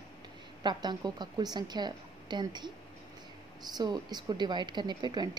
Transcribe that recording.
प्राप्तांकों का कुल संख्या 10 थी। सो इसको डिवाइड करने पे 20।